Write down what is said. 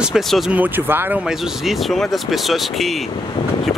As pessoas me motivaram, mas o Ziz foi uma das pessoas que, tipo